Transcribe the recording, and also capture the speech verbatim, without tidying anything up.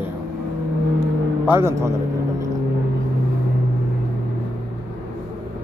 빨간 톤으로 될 겁니다.